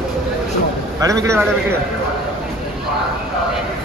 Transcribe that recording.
Madam इकडे, madam इकडे.